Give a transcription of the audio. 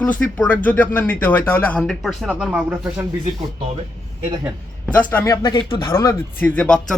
Exclusive product যদি আপনার নিতে হয় তাহলে 100% আপনার মাগুরা ফ্যাশন ভিজিট করতে হবে। এই দেখেন, জাস্ট আমি আপনাকে একটু ধারণা দিচ্ছি যে বাচ্চা।